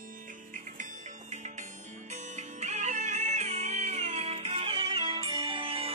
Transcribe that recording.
(no speech)